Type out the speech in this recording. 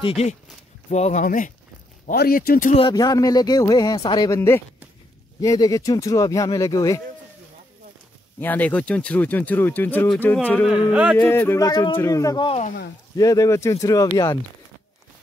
ठीक है, वो गांव में। और ये चुंचरू अभियान में लगे हुए हैं सारे बंदे। ये देखिए चुंचरू अभियान में लगे हुए। यहाँ देखो चुंचरू चुंचरू चुंचरू चुंचरू, ये देखो चुंचरू, ये देखो चुंचरू अभियान।